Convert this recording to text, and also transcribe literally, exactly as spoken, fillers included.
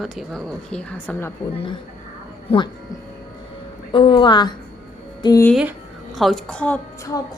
ก็ถือว่าโอเคค่ะสำหรับวุ้นนะ ห่วย เออว่ะ ดีเขาชอบชอบ